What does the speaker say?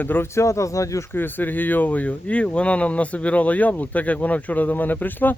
Дровцята з Надюшкою Сергійовою. І вона нам насобирала яблук, так як вона вчора до мене прийшла.